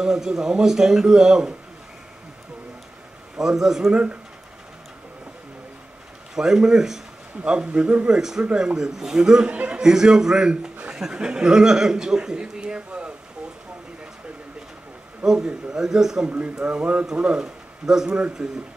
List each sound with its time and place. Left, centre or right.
0.0 s a man's voice: centre
3.3 s a man's voice: centre
6.3 s a man's voice: centre
9.8 s a man's voice: centre
15.2 s a man's voice: centre
16.3 s a man's voice: right